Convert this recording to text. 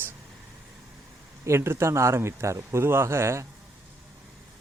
என்று தான் ஆரம்பித்தார். பொதுவாக.